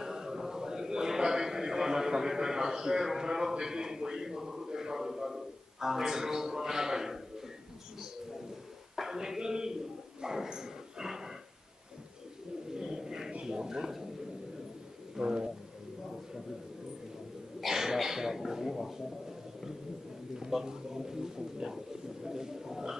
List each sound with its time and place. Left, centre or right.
0.0 s a sound: centre
8.9 s a sound: centre
10.2 s dog: centre
12.7 s bird: centre
13.3 s a sound: right
15.1 s bird: centre
17.6 s throat clearing: centre
20.3 s a man's voice: centre
22.2 s bird: centre